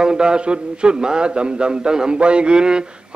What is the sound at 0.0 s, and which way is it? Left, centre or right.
A man's voice, right.